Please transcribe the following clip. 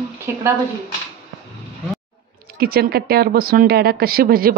खेकडा भजी. किचन कट्ट्यावर बसून डॅडा कशी भजी.